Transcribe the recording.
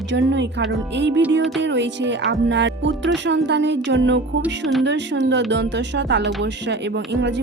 জন্যই, কারণ এই ভিডিওতে রয়েছে আপনার পুত্র সন্তানের জন্য খুব সুন্দর সুন্দর দন্তস্ব, তালবস্য এবং ইংরাজি।